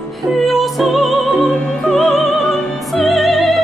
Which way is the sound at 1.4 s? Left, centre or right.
Centre.